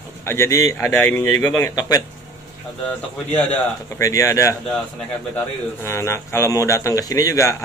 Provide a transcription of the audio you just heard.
Jadi ada ininya juga Bang ya, Tokped. Ada Tokopedia ada. Tokopedia ada. Ada Snakehead Betarius. Nah, kalau mau datang ke sini juga.